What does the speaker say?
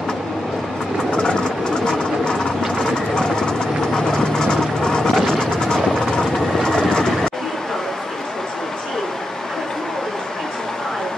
In 2018 and has more than 25.